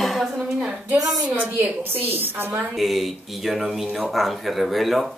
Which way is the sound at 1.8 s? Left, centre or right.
Right.